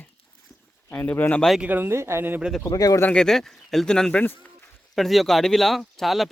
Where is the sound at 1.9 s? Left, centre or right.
Right.